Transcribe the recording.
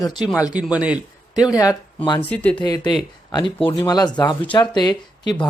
घरची मालकीण बनेल. तेवढ्यात मानसी तेथे येते आणि पौर्णिमाला जाब विचारते की.